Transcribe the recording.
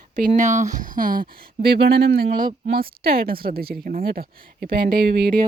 പിന്നെ വിപണനം നിങ്ങൾ മസ്റ്റായിട്ടും ശ്രദ്ധിച്ചിരിക്കണം കേട്ടോ. ഇപ്പോൾ എന്റെ ഈ വീഡിയോ.